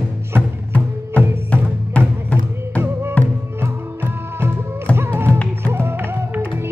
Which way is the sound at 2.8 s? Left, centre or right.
Right.